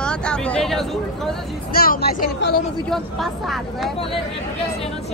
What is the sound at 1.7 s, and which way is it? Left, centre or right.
Speech, left.